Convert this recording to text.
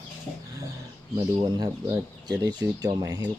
มาดูกันครับว่าจะได้ซื้อจอใหม่ให้ลูก